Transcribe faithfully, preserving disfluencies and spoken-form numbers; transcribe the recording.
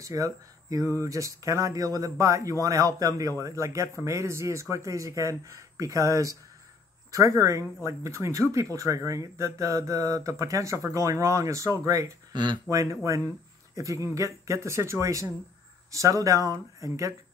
You have, you just cannot deal with it, but you want to help them deal with it. Like get from A to Z as quickly as you can, because triggering, like between two people triggering, the, the, the, the potential for going wrong is so great. Mm. When, when if you can get, get the situation settled down and get